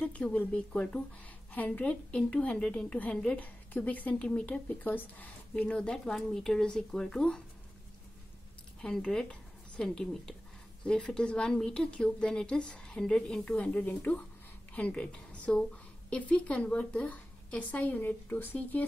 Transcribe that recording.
Cube will be equal to 100 into 100 into 100 cubic centimeter, because we know that 1 meter is equal to 100 centimeter. So if it is 1 meter cube, then it is 100 into 100 into 100. So if we convert the SI unit to CGS